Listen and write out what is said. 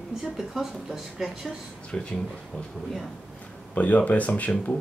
Is it because of the scratches? Scratching also, yeah. But you apply some shampoo?